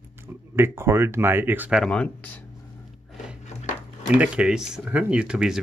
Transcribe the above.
Record my experiment. In the case, YouTube is